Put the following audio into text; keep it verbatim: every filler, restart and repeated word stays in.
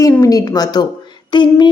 তিন মিনিট মতো। তিন মিনিট।